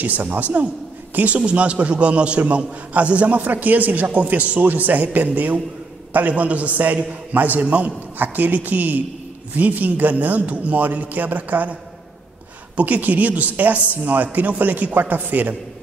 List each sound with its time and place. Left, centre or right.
0.0 s a man's voice: right
12.7 s a man's voice: right